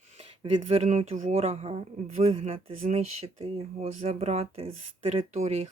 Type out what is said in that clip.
Відвернуть ворога, вигнати, знищити його, забрати з території.